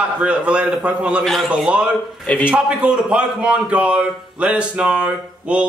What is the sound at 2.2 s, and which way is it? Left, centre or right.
Speech, centre.